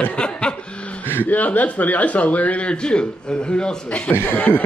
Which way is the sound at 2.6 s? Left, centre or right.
Left.